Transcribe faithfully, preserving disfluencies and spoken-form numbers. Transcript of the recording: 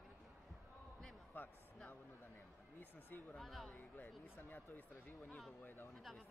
Nema. Faks, navodno da nema. Nisam siguran, ali gle, nisam ja to istraživo, njihovo je da oni to.